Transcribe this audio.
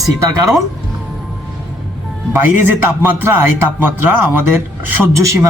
তার কারণ বাইরে যে তাপমাত্রা, এই তাপমাত্রা আমাদের সহ্য সীমা।